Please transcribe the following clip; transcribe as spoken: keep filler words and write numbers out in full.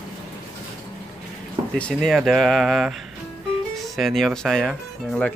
Di sini ada senior saya yang lagi.